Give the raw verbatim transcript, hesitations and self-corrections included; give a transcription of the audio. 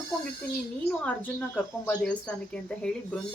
ಕರ್ಕೊಂಡಿರ್ತೀನಿ, ನೀನು ಅರ್ಜುನ್ನ ಕರ್ಕೊಂಬ ದೇವಸ್ಥಾನಕ್ಕೆ ಅಂತ ಹೇಳಿ ಬೃಂದ.